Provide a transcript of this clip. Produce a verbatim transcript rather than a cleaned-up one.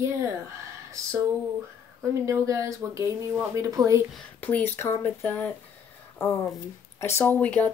Yeah, so let me know, guys, what game you want me to play. Please comment that. Um, I saw we got